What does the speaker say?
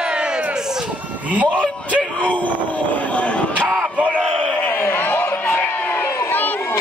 Montegu! Capole! Montegu!